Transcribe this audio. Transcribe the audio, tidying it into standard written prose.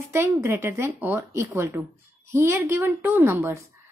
Than, greater than or equal to. Here given two numbers.